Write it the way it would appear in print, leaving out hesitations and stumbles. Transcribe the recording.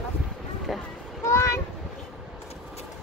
Okay.